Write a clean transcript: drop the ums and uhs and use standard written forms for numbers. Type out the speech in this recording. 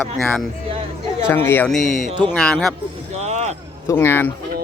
งาน ช่างเอี่ยวนี่ทุกงานครับ ทุกงาน